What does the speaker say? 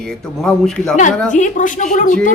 তো মহা মুশকিল। আপনারা যে প্রশ্নগুলোর উত্তর।